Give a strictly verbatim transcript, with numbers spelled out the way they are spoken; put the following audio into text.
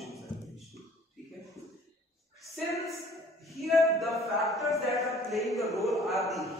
Circulation, ठीक है। Since here the factors that are playing the role are the